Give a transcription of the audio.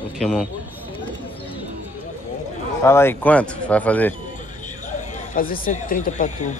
Pokémon. Fala aí, quanto vai fazer? Fazer 130 pra tu.